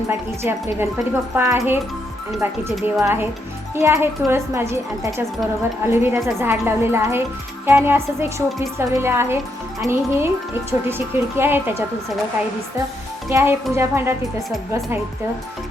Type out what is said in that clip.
बाकीचे आपले गणपती बाप्पा आहेत आणि बाकीचे देव आहेत. ही आहे तुळस माझी आणि त्याच्याचबरोबर अलोवेराचं झाड लावलेलं आहे. हे आणि असंच एक शोपीस लावलेलं आहे आणि ही एक छोटीशी खिडकी आहे, त्याच्यातून सगळं काही दिसतं. हे आहे पूजा भांडार, तिथं सगळं साहित्य.